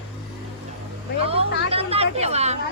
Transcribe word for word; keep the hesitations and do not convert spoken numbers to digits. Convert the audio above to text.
भैया, ते ताट उलटा ठेवा.